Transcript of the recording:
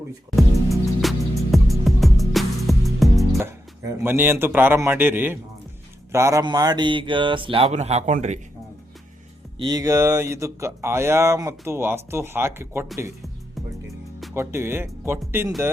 ಮನಿ ಅಂತೂ ಪ್ರಾರಂಭ ಮಾಡೀರಿ. ಪ್ರಾರಂಭ ಮಾಡಿ ಈಗ ಸ್ಲ್ಯಾಬ್ನ ಹಾಕೊಂಡ್ರಿ. ಈಗ ಇದಕ್ಕೆ ಆಯಾ ಮತ್ತು ವಾಸ್ತು ಹಾಕಿ ಕೊಟ್ಟಿವಿ. ಕೊಟ್ಟಿವಿ. ಕೊಟ್ಟಿಂದ.